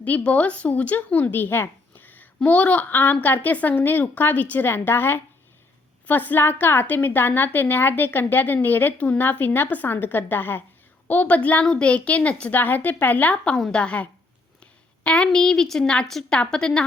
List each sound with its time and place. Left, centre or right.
0.0 s a woman's voice: left
4.7 s a woman's voice: left
12.5 s a woman's voice: left; by 16.8 s centre